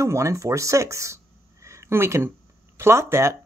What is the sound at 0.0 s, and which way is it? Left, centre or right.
Speech, right.